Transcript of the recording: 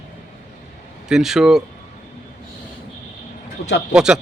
375।